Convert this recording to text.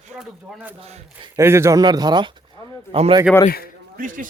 এই যে ঝর্ণার ধারা, আমরা একেবারে। বৃষ্টির।